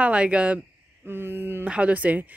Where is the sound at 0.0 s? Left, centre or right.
Centre.